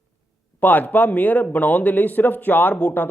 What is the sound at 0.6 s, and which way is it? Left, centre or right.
A man's voice, left.